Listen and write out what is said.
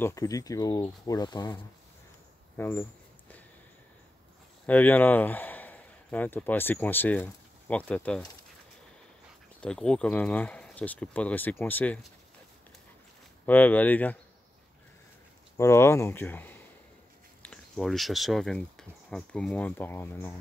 Orcueilli qui va au lapin. Regarde-le. Allez, viens là. Hein, t'as pas resté coincé. Hein. Voir, t'as gros quand même. Hein. Ça risque pas de rester coincé. Ouais, bah allez, viens. Voilà, donc. Bon, les chasseurs viennent un peu moins par là maintenant.